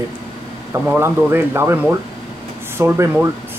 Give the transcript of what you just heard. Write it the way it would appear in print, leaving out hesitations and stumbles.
Estamos hablando de la bemol, sol bemol,